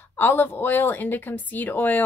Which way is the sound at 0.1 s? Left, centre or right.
Left.